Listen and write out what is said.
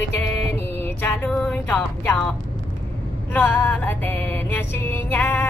Ces nim tsa lub nrog ncaus, luag lawm tes niag sib nyab.